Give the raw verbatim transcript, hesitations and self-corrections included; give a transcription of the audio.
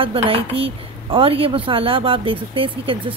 बनाई थी। और ये मसाला अब आप देख सकते हैं इसकी कंसिस्टेंसी।